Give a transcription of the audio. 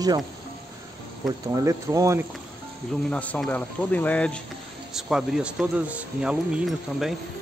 Região. Portão eletrônico, iluminação dela toda em LED, esquadrias todas em alumínio também.